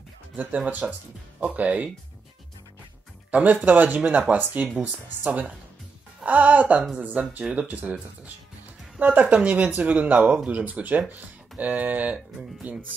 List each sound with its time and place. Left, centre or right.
0.7 s speech: right
3.3 s speech: right
9.0 s speech: right